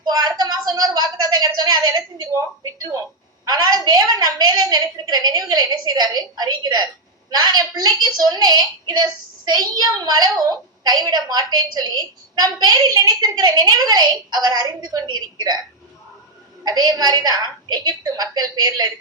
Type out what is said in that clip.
அடுத்த மாசம் இன்னொரு வாக்குத்தத்தம் கிடைச்சோன்னே அதை என்ன செஞ்சிருவோம், விட்டுருவோம். ஆனாலும் தேவன் நம்ம மேலே நினைத்திருக்கிற நினைவுகளை என்ன செய்யறாரு, அறிகிறார். நான் என் பிள்ளைக்கு சொன்னேன், இதை செய்யும் அளவும் கைவிட மாட்டேன்னு சொல்லி நம் பேரில் நினைத்திருக்கிற நினைவுகளை அவர் அறிந்து கொண்டிருக்கிறார். அதே மாதிரிதான் எகிப்து மக்கள் பேர்ல.